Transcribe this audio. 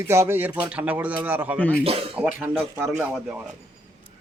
দিতে হবে, এরপরে ঠান্ডা পড়ে যাবে, আর হবে না। আবার ঠান্ডা পার হলে আবার দেওয়া যাবে।